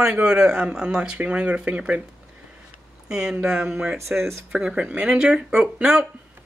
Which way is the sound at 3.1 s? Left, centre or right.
Centre.